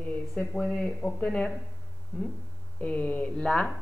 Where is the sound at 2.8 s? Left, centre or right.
Left.